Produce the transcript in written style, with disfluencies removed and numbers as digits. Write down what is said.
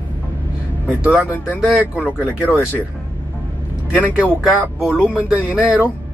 Me estoy dando a entender con lo que le quiero decir. Tienen que buscar volumen de dinero.